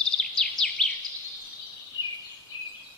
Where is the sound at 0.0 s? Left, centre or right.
Centre.